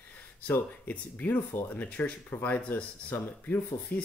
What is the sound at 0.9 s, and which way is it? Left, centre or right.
Speech, left.